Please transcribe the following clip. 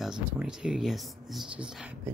2022. Yes, this just happened.